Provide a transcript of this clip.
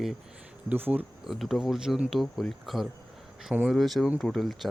দুপুর 2টা পর্যন্ত পরীক্ষার সময় রয়েছে এবং টোটাল।